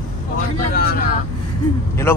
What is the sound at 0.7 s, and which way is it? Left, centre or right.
Speech, left.